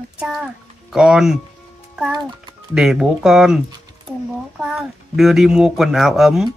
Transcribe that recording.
Cho con để bố con đưa đi mua quần áo ấm.